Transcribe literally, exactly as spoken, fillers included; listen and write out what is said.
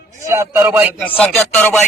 शहात्तर रुपये, सत्याहत्तर रुपये.